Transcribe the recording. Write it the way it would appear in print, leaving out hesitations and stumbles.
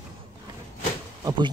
A później.